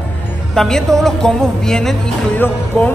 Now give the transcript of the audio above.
También todos los combos vienen incluidos con